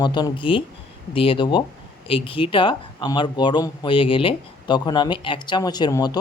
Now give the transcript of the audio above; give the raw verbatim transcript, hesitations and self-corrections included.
মতন ঘি দিয়ে দেবো। এই ঘিটা আমার গরম হয়ে গেলে তখন আমি এক চামচের মতো।